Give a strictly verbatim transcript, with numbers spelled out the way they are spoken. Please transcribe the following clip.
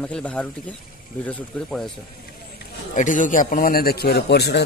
ଆମେ ଖାଲି ବାହାରୁ ଟିକେ ଭିଡ଼ିଓ ସୁଟ୍ କରି ପଳେଇ ଆସିବା। ଏଠି ଯୋଉ କି ଆପଣମାନେ ଦେଖିପାରିବେ ପରିସରଟା।